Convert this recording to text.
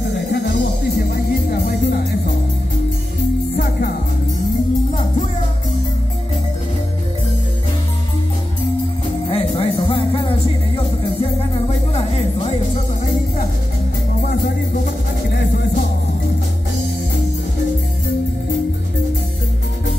Eso. Saca la tuya. Eso, eso, canal chine, yo te decía canal baitula, eso, ahí, ahí está. Vamos a salir con más águila, eso, eso.